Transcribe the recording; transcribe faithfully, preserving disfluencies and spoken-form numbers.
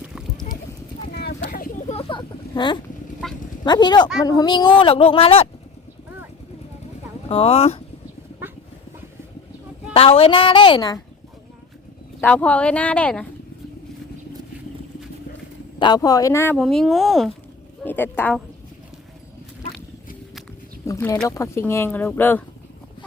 ฮะ มาพี่ลูกมันบ่มีงูหรอกลูกมาเลย อ๋อ เต่าไอ้หน้าได้นะ เต่าพ่อไอ้หน้าได้นะ เต่าพ่อไอ้หน้าผมมีงู มีแต่เต่า นี่แม่ลกผักชีแงงกับลูกเด้อ